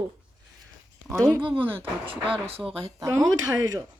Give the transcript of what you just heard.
어느 부분을 더 추가로 수호가 했다고? 너무 달죠.